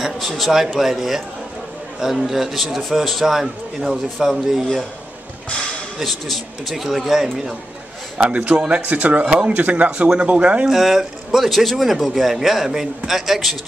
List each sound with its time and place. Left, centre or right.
0.4 s a man's voice: centre
6.0 s a man's voice: centre
8.2 s speech: right
9.2 s speech: right
9.6 s speech: right
10.7 s a man's voice: centre